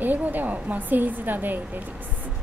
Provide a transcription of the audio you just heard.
英語では、まあ、 Seize the day で。